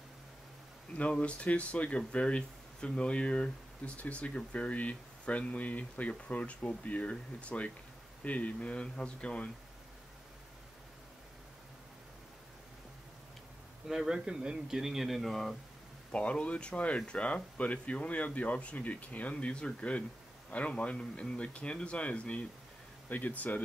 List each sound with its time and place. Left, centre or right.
0.9 s speech: centre
13.8 s speech: centre
16.1 s speech: centre